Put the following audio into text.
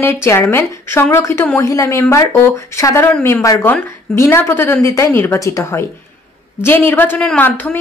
Chairman, সংরক্ষিত মহিলা member ও সাধারণ মেম্বারগণ বিনা প্রতিদ্বন্দ্বিতায় নির্বাচিত হয়। যে নির্বাচনের মাধ্যমে।